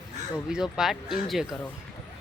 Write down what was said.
તો બીજો part enjoy કરો.